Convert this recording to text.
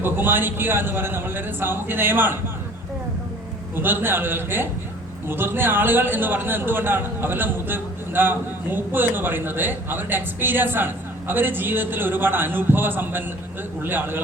ബഹുമാനിക്കുക എന്ന് പറയുന്നത് നമ്മളുടെ ഒരു സാമൂഹ്യ നയമാണ്. മുതിർന്ന ആളുകൾ എന്ന് പറയുന്നത് എന്തുകൊണ്ടാണ്? അവരുടെ മൂപ്പ് എന്ന് പറയുന്നത് അവരുടെ എക്സ്പീരിയൻസ് ആണ്. അവരുടെ ജീവിതത്തിൽ ഒരുപാട് അനുഭവ സമ്പന്ന ഉള്ള ആളുകൾ.